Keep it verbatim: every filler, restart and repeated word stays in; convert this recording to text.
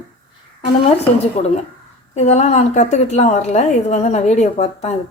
அந்த மாதிரி செஞ்சு கொடுங்க. இதெல்லாம் நான் கற்றுக்கிட்டுலாம் வரல, இது வந்து நான் வீடியோ பார்த்து தான் இது.